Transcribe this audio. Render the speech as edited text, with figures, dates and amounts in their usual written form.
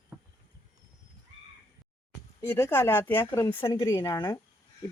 ഇത് calathea crimson green ആണ്.